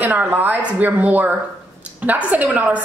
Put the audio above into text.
In our lives, we're more, not to say that we're not